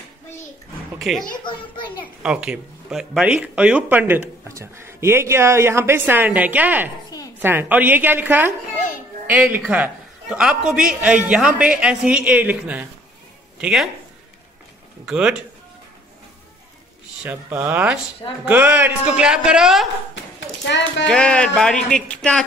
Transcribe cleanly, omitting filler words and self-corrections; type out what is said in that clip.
Okay okay, बारीक अयूब पंडित। अच्छा, ये क्या यहाँ पे सैंड है, क्या है? सैंड। और ये क्या लिखा है? ए लिखा है। तो आपको भी यहाँ पे ऐसे ही ए लिखना है, ठीक है? गुड, शाबाश, गुड। इसको क्लैप करो। गुड। बारीक ने कितना।